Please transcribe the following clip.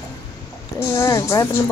They are grabbing the